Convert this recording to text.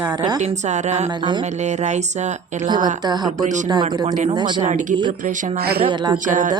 ಕಟ್ಟಿನ ಸಾರ, ಆಮೇಲೆ ರೈಸ್ ಎಲ್ಲ ಇವತ್ತ ಹಬ್ಬದ ಊಟ ಮಾಡ್ಕೊಂಡೇನು. ಮೊದಲು ಅಡ್ಗೆ ಪ್ರಿಪ್ರೇಷನ್ ಆದ್ರೆ ಎಲ್ಲ ಪೂಜಾ. ಕರೆದ.